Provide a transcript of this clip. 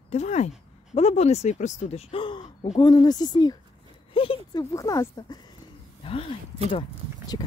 Давай, балабони свої простудиш. Ого, на носі сніг. Це пухнаста. Давай, ну давай, чекай.